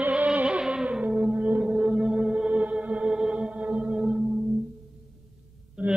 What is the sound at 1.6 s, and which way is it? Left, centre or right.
Music, centre.